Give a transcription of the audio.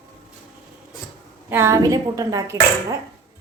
രാവിലെ പുട്ടുണ്ടാക്കിയിട്ടുണ്ട്.